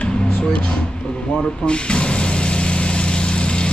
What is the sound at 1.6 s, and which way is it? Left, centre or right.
Vehicle, left.